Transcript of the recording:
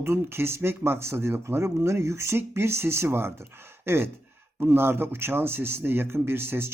Odun kesmek maksadıyla kullanılır. Bunların yüksek bir sesi vardır. Evet, bunlar da uçağın sesine yakın bir ses.